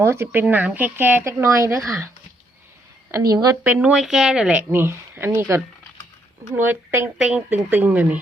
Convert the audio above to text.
สิเป็นหนามแก่ๆจักหน่อยเด้อค่ะ อันนี้มันก็เป็นหน่วยแก่เลยแหละนี่ อันนี้ก็ หน่วยเต็งๆตึงๆเลยนี่